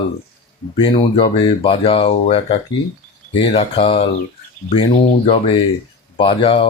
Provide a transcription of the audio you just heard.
বেণু যবে বাজাও একাকী, হে রাখাল বেণু যবে বাজাও।